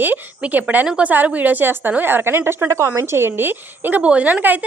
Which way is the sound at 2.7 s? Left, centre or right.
Right.